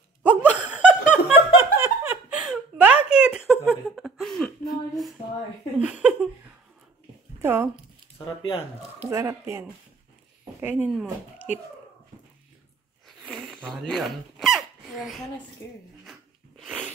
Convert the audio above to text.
Wag mo. Bakit? Bakit? No, I just saw it. Ito. Sarap yan. Masarap yan. Kainin mo. Eat. Mahal yan. Yeah, I'm kind of scared.